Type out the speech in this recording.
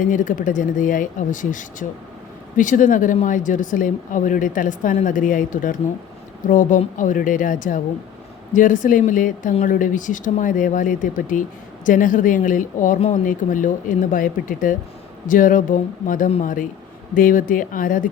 തിരഞ്ഞെടുക്കപ്പെട്ട ജനതയായി അവശേഷിച്ചു. വിശുദ്ധ നഗരമായ ജെറുസലേം അവരുടെ തലസ്ഥാന നഗരിയായി തുടർന്നു. റോബോം അവരുടെ രാജാവും. ജെറുസലേമിലെ തങ്ങളുടെ വിശിഷ്ടമായ ദേവാലയത്തെപ്പറ്റി ജനഹൃദയങ്ങളിൽ ഓർമ്മ വന്നേക്കുമല്ലോ എന്ന് ഭയപ്പെട്ടിട്ട് ജെറോബോം മതം മാറി. ദൈവത്തെ.